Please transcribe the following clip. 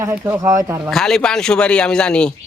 কেউ খাওয়াই তার। খালি পান সুপারি আমি জানি।